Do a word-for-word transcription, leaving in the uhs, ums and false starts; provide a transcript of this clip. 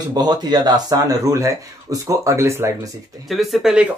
बहुत ही ज्यादा आसान रूल है, उसको अगले स्लाइड में सीखते हैं। चलो इससे पहले एक।